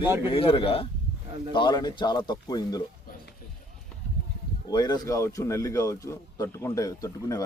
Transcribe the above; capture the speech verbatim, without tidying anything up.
మేజర్గా తాళని చాలా తక్కువ ఇందులో. వైరస్ కావచ్చు, నల్లి కావచ్చు, తట్టుకుంటే తట్టుకునే.